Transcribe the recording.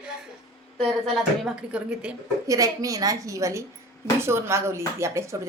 तर चला, आता मी भाकरी करून घेते. ही रॅक मी आहे ना, ही वाली मीशोवर मागवली ती आपल्या छोटे.